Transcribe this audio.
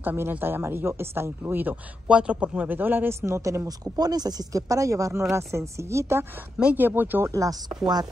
También el talla amarillo está incluido. 4 por $9, no tenemos cupones, así es que para llevarnos la sencillita me llevo yo las 4.